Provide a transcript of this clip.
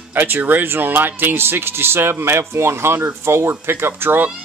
That's your original 1967 F100 Ford pickup truck.